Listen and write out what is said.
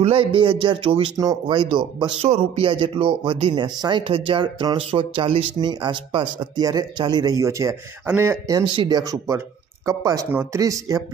જુલાઈ 2024નો વાયદો 200 રૂપિયા જેટલો વધીને 60,340ની આસપાસ અત્યારે ચાલી રહ્યો છે. અને એનસીડેક્સ ઉપર કપાસનો 30 એપ્રિલ.